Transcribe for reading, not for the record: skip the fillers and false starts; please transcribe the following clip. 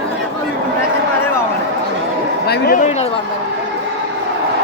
ভাই, ভিডিও।